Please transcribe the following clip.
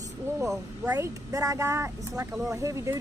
Little rake that I got. It's like a little heavy duty.